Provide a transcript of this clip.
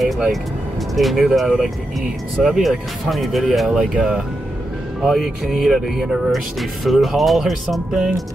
Like, they knew that I would like to eat. So that'd be like a funny video, like all you can eat at a university food hall or something.